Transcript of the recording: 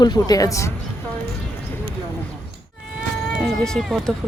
ফুল ফুটে আছে। এই যে সেই পদ্ম ফুল।